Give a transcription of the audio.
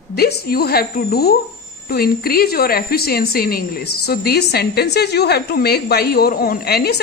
This you have to do to increase your efficiency in English. So these sentences you have to make by your own. Any